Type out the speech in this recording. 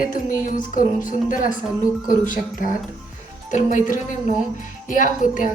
ते तुम्ही यूज करून सुंदर असा लुक करू शकतात. तर मैत्रिणींनो, या होत्या.